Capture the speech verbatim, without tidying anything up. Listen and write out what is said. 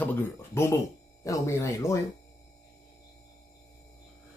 Couple girls. Boom, boom. That don't mean I ain't loyal.